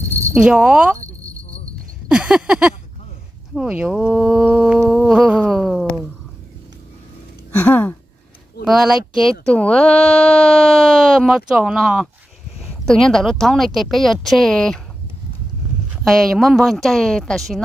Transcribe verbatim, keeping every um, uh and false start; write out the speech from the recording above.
Gió. Ôi dồi. Bữa lại kế tụ mà cho nó. Tự nhiên tới lúc thông này cái bây giờ chê. Ê, muốn bọn chơi ta xin.